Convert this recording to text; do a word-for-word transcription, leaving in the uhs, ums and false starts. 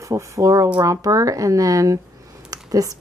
Floral romper, and then this